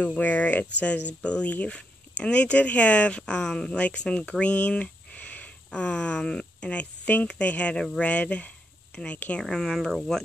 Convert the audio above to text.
Where it says Beleaf. And they did have like some green, and I think they had a red, and I can't remember what